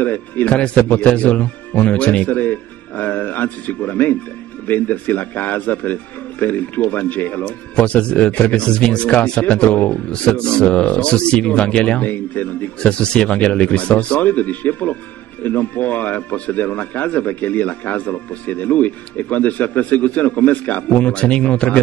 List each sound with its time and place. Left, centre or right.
0.0 s a man's voice: left
7.4 s speech: left
12.0 s speech: left
13.0 s speech: left